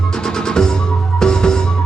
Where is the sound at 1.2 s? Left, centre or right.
Centre.